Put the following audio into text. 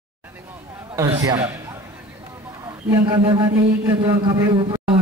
Siap. Yang kami hormati Ketua KPU.